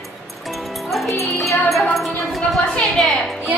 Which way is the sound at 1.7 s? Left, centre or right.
Centre.